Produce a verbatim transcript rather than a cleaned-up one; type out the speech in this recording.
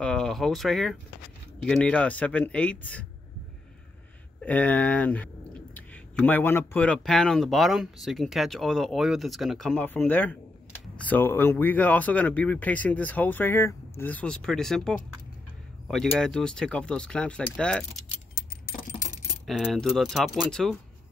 uh, hose right here. You're gonna need a seven eight, and you might wanna put a pan on the bottom so you can catch all the oil that's gonna come out from there. So, and we're also gonna be replacing this hose right here. This one's pretty simple. All you gotta do is take off those clamps like that and do the top one too.